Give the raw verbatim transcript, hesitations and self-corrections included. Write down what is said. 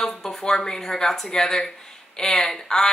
Before me and her got together, and I